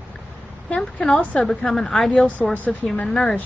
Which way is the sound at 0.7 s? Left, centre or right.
Centre.